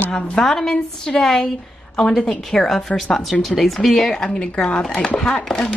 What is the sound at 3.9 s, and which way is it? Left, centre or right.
Speech, centre.